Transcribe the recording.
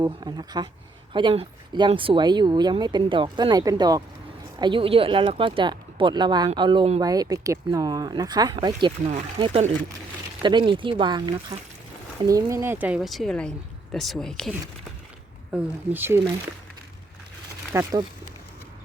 นะคะเขายังสวยอยู่ยังไม่เป็นดอกต้นไหนเป็นดอก อายุเยอะแล้วเราก็จะปลดระวางเอาลงไว้ไปเก็บหน่อนะคะ ไว้เก็บหน่อให้ต้นอื่น จะได้มีที่วางนะคะ อันนี้ไม่แน่ใจว่าชื่ออะไร แต่สวยเข้ม เออ มีชื่อไหม กาโต